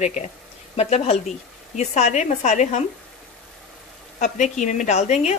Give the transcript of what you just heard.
है, मतलब हल्दी। ये सारे मसाले हम अपने कीमे में डाल देंगे।